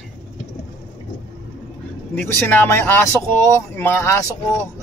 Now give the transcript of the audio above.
Hindi ko sinama yung aso ko, yung mga aso ko.